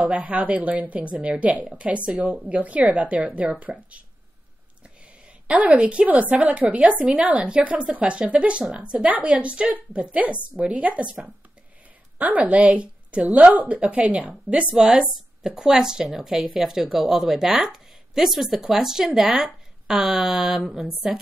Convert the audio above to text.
About how they learn things in their day. Okay, so you'll hear about their approach. Ela Rabbi Akiva lo savar like Rabbi Yossi minalan. Here comes the question of the Bishlama. So that we understood, but this, where do you get this from? Amar le delo. Okay, now this was the question. Okay, if you have to go all the way back, this was the question that one second.